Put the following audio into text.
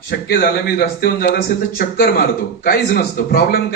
शक्य झालं, मी रस्त्यावरून जात असेल तर चक्कर मारतो, काहीच नसतं प्रॉब्लेम.